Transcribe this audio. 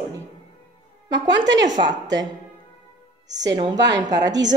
Ma quante ne ha fatte? Se non va in paradiso.